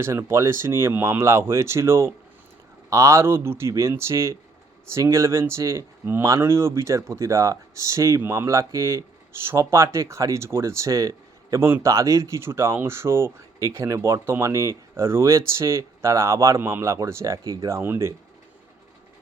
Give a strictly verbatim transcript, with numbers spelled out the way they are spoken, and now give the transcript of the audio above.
Policy নিয়ে মামলা হয়েছিল আরও দুটি বেঞ্চে, সিঙ্গেল বেঞ্চে। মাননীয় বিচারপতিরা সেই মামলাকে সপাটে খারিজ করেছে এবং তাদের কিছুটা অংশ এখানে বর্তমানে রয়েছে, তারা আবার মামলা করেছে একই গ্রাউন্ডে।